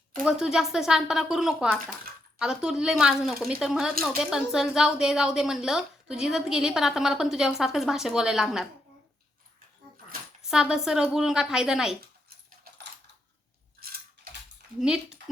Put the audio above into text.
उगाच तू जास्त शहाणपणा करू नको आता. आता तू लय माझं नको. मी तर म्हणत नव्हते, पण चल जाऊ दे जाऊ दे म्हणलं. तुझी इज्जत गेली, पण आता मला पण तुझ्यासारखंच भाषा बोलायला लागणार. साधं सरळ बोलून काय फायदा नाही. नीट.